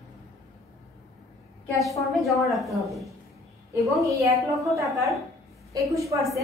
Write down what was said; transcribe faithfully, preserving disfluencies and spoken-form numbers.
Cash ফর্মে জমা রাখতে হবে এবং এই এক লক্ষ টাকার একুশ পার্সেন্ট।